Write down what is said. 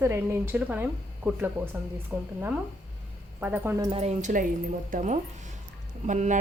2 ఇంచులు మనం కుట్ల కోసం తీసుకుంటున్నాము. 11.5 ఇంచులు అయ్యింది మొత్తము. మన.